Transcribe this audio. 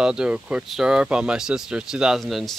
I'll do a quick start up on my sister's 2006.